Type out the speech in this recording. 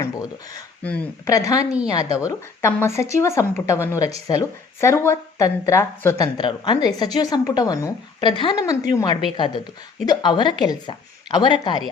ಕಾಣ್ಬೋದು. ಪ್ರಧಾನಿಯಾದವರು ತಮ್ಮ ಸಚಿವ ಸಂಪುಟವನ್ನು ರಚಿಸಲು ಸರ್ವತಂತ್ರ ಸ್ವತಂತ್ರರು. ಅಂದರೆ ಸಚಿವ ಸಂಪುಟವನ್ನು ಪ್ರಧಾನಮಂತ್ರಿಯು ಮಾಡಬೇಕಾದದ್ದು, ಇದು ಅವರ ಕೆಲಸ, ಅವರ ಕಾರ್ಯ.